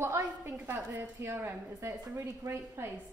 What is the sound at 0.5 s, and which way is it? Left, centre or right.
A woman's voice, right.